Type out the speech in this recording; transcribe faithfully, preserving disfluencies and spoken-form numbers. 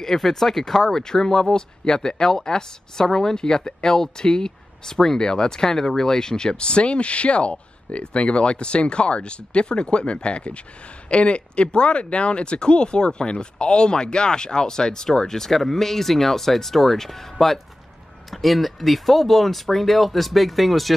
If it's like a car with trim levels, you got the L S Summerland, you got the L T Springdale. That's kind of the relationship. Same shell. Think of it like the same car, just a different equipment package. And it, it brought it down. It's a cool floor plan with, oh my gosh, outside storage. It's got amazing outside storage. But in the full-blown Springdale, this big thing was just